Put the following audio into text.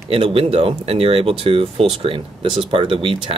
In a window, and you're able to full screen. This is part of the WeTab.